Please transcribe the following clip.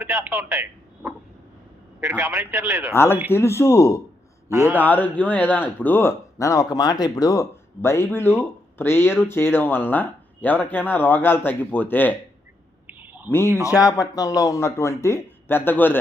చేస్తూ ఉంటాయి. మీరు గమనించలేదు. వాళ్ళకి తెలుసు ఏదో ఆరోగ్యం ఏదైనా. ఇప్పుడు నాన్న ఒక మాట, ఇప్పుడు బైబిలు ప్రేయరు చేయడం వలన ఎవరికైనా రోగాలు తగ్గిపోతే మీ విశాఖపట్నంలో ఉన్నటువంటి పెద్ద గొర్రె.